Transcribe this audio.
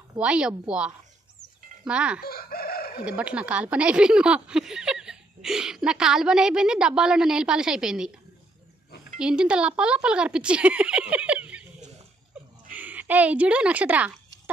వాయ్ అబ్బా మా ఇది బట్టలు నా కాలు పని అయిపోయింది మా, నా కాలు పని అయిపోయింది, డబ్బాలో ఉన్న నెయిల్ పాలిష్ అయిపోయింది. ఇంత లప్పలు లప్పలు కనిపించి. ఏ చూడు నక్షత్ర.